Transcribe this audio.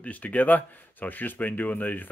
This together. So I've just been doing these.